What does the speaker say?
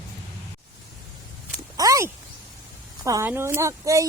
Ay! Paano na kayo?